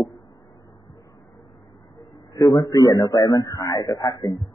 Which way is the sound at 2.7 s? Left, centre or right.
Left.